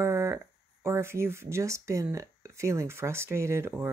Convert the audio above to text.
Or if you've just been feeling frustrated or